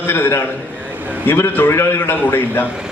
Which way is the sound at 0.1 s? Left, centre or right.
Left.